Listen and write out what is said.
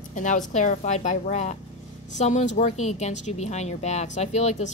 And that was clarified by Rat. Someone's working against you behind your back. So I feel like this